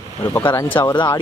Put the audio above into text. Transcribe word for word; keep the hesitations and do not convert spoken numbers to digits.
ஒரு பக்கம் ரன்ஸ் அவர் தான் ஆடி.